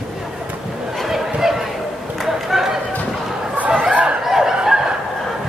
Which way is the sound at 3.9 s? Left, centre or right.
Right.